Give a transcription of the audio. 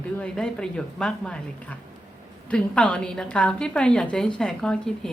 ด้วยได้ประโยชน์มากมายเลยค่ะ ถึงตอนนี้นะคะ พี่แปรอยากจะให้แชร์ข้อคิดเห็น